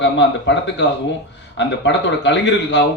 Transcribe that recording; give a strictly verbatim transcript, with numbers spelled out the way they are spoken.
அந்த படத்துக்காகவும் அந்த படத்தோட கலைஞர்களுக்காகவும்.